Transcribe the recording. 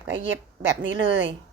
ก็เย็บแบบนี้เลย